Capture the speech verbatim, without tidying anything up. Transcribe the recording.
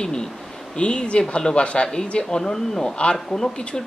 এই যে ভালোবাসা, এই যে অনন্য, আর কোনো কিছুর।